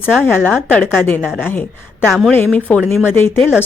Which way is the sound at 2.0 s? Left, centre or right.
Centre.